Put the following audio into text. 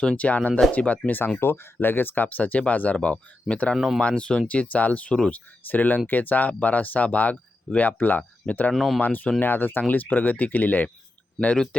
मान्सूनची आनंदाची बातमी सांगतो, लगेच कापसाचे बाजारभाव. मित्रांनो, मान्सूनची चाल सुरूच, श्रीलंकेचा बराचसा भाग व्यापला. मित्रांनो, मान्सूनने आता चांगलीच प्रगती केलेली आहे. नैऋत्य.